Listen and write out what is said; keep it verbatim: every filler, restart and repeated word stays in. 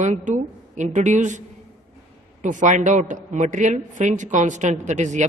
Going to introduce to find out material fringe constant, that is.